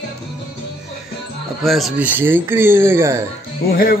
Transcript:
Rapaz, esse bichinho é incrível, cara. Um.